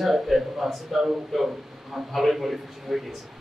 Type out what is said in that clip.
একটা এখনো আছে, তারও ভালোই মডিফিকেশন হয়ে গেছে।